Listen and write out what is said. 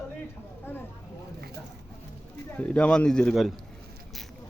এটা আমার নিজের গাড়ি।